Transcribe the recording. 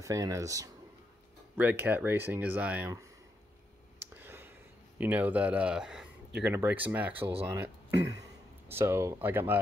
Fan as Redcat Racing as I am, you know that you're gonna break some axles on it. So I got my